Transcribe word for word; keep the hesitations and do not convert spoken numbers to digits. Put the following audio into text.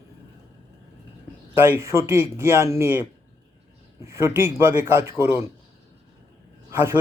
তাই সঠিক জ্ঞান নিয়ে সঠিকভাবে কাজ করুন। হাসুর।